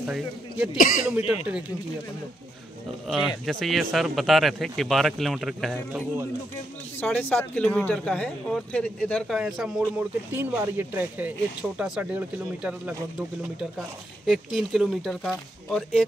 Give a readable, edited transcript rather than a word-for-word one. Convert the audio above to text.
ये 3 kilometre trekking की है अपन लोग। जैसे ये सर बता रहे थे कि 12 किलोमीटर का है, तो 7.5 किलोमीटर का है। और फिर इधर का ऐसा मोड़ मोड़ के 3 बार ये ट्रैक है। एक छोटा सा 1.5 किलोमीटर, लगभग 2 किलोमीटर का, एक 3 किलोमीटर का और एक।